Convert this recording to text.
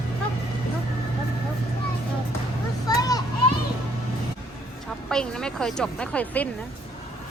ช้อปปิ้งนะไม่เคยจบไม่เคยสิ้นนะ